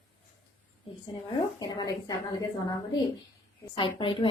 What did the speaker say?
দেখিছেনে বাৰু? কেনেকুৱা লাগিছে আপোনালোকে জনাব দেই। ছাইড পাৰিটো।